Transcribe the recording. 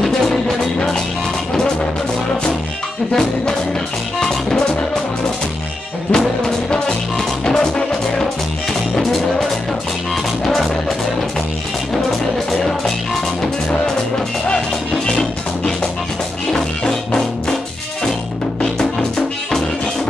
Dice Miguelina, yo creo que me muero. Dice Miguelina, yo creo que me muero. El tigre bonito es lo que yo quiero. El tigre bonito es lo que yo quiero. Es lo que yo quiero. El tigre bonito.